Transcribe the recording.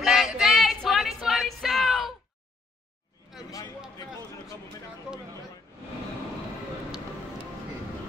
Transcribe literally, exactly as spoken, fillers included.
Black Day twenty twenty-two.